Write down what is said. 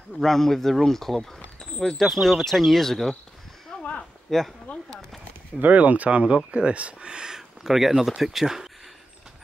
Ran with the run club. It was definitely over 10 years ago. Oh wow. Yeah. A long time ago. A very long time ago. Look at this. Got to get another picture.